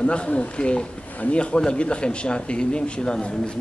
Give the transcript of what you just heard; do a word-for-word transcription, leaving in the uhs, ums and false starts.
אנחנו, אני יכול להגיד לכם שהתהילים שלנו.